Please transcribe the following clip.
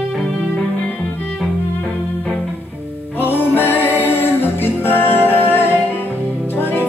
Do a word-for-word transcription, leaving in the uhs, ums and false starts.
Oh man, look at my life.